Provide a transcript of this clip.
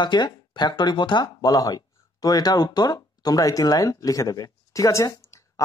Factory প্রথা বলা হয়। তো এটার উত্তর তোমরা এই 3 লাইন লিখে দেবে, ঠিক আছে।